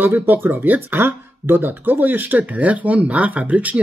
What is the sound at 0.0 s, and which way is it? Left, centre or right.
Speech, right.